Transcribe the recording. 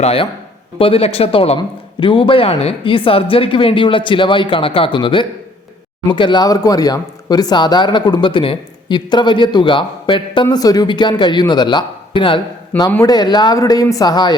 പ്രായം. 30 ലക്ഷത്തോളം രൂപയാണ് ഈ സർജറിക്ക് വേണ്ടിയുള്ള ചിലവായി കണക്കാക്കുന്നത്. നമുക്കെല്ലാവർക്കും അറിയാം, ഒരു സാധാരണ കുടുംബത്തിന് ഇത്ര വലിയ തുക പെട്ടെന്ന് സ്വരൂപിക്കാൻ കഴിയുന്നതല്ല. അതിനാൽ നമ്മുടെ എല്ലാവരുടെയും സഹായം.